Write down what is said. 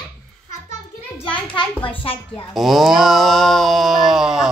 Hatta bir kere Can Kalp Başak yazdı. Oo.